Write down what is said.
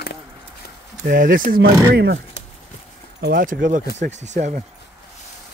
Yeah, this is my dreamer. Oh, that's a good looking 67.